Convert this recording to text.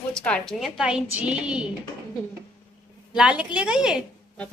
काट रही है ताई जी। लाल निकलेगा ये?